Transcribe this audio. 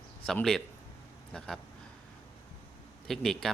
สำเร็จ นะครับ เทคนิคการ